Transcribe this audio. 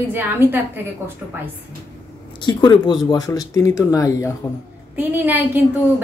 যে আমি তার থেকে কষ্ট পাইছি। কি করে বুঝবো আসলে, তিনি তো নাই এখন। তিনি নাই, কিন্তু।